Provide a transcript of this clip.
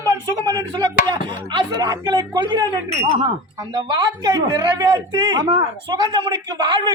சுகமன் என்று சொல்லக்கூடிய அசுராக்களை கொள்கிறேன் என்று அந்த வாக்கை நிறைவேற்றி சுகந்தமுனிக்கு வாழ்வு.